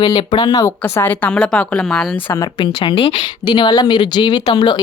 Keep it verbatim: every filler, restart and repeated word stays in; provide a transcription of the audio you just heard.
వెళ్ళి ఎప్పుడన్నా ఒక్కసారి తమలపాకుల మాలను సమర్పించండి. దీనివల్ల మీరు జీవితంలో.